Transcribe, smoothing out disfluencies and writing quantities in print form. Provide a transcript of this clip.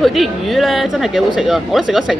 佢啲魚咧真係幾好食啊！我都食咗成。